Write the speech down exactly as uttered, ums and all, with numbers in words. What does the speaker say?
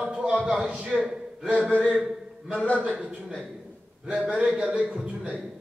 Tu agahî ji rêberê miletekî tune ye. Rêberê gelê Kurd tune ye.